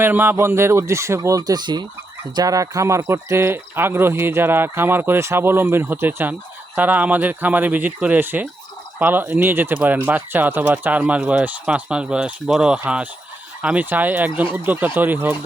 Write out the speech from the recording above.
মা বোনদের উদ্দেশ্যে বলতেছি, যারা খামার করতে আগ্রহী, যারা খামার করে স্বাবলম্বী হতে চান, তারা আমাদের খামারে ভিজিট করে এসে নিয়ে যেতে পারেন। বাচ্চা অথবা 4 মাস বয়স, 5 মাস বয়স বড় হাঁস। আমি চাই একজন উদ্যোক্তা তৈরি হোক।